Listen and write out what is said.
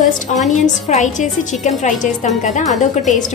First onions fry చేసి chicken fry చేస్తాం కదా, అదొక టేస్ట్.